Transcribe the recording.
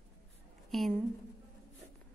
In.